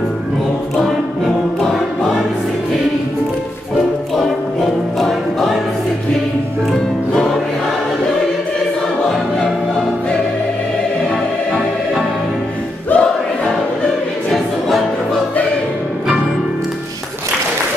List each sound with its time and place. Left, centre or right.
0.7 s music: centre
3.7 s music: centre
12.9 s choir: left